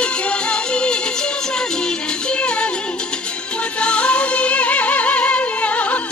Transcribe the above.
着你的家乡，你的电影，我走遍了。